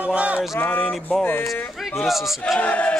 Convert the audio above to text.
Wires, not any bars, but it's a secure.